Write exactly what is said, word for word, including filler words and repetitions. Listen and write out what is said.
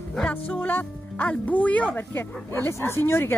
Da sola al buio, perché i signori che